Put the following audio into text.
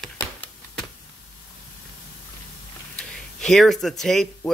Here's the tape.